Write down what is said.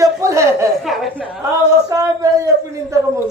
చెప్పలే. ఒక్క ఆమె పేరు చెప్పింది ఇంతకు ముందు.